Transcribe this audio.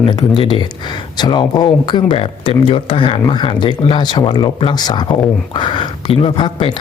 อดุลยเดชฉลองพระองค์เครื่องแบบเต็มยศทหารมหาดเล็กราชวัลลภรักษาพระองค์ ผินพระพักตร์ไป